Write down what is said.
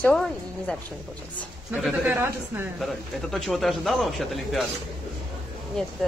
Все, и не знаю, почему не получилось. Но ты такая радостная. Это то, чего ты ожидала вообще от Олимпиады? Нет.